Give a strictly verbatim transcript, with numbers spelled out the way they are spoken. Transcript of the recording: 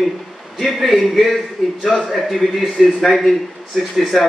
Deeply engaged in church activities since nineteen sixty-seven.